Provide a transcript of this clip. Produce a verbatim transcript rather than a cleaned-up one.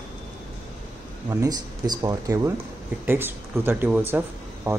One is this power cable. It takes two thirty volts of power.